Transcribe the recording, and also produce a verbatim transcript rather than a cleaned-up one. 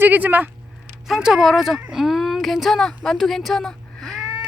움직이지 마. 상처 벌어져. 음, 괜찮아. 만두 괜찮아.